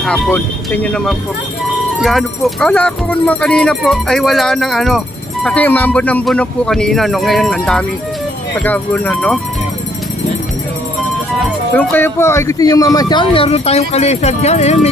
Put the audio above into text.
Hapon. Sa inyo naman po. Gaano po. Kala ko naman kanina po ay wala nang ano. Kasi umambon-ambon na po kanina, no. Ngayon ang daming pag-abon na, no. Kung kayo po ay gusto niyo mamasyal, meron tayong kalesa dyan. Eh, may